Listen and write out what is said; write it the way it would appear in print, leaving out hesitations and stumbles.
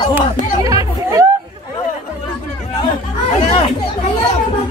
Ayaw.